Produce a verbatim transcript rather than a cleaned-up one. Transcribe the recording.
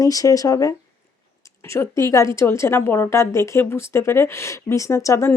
শেষ হবে। সত্যিই গাড়ি চলছে না, বড়টা দেখে বুঝতে পেরে বিছনার চাদর।